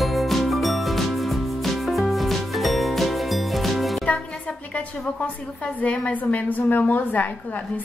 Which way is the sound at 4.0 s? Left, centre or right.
Left.